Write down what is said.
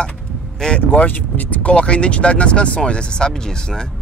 Gosto de colocar identidade nas canções, né? Você sabe disso, né?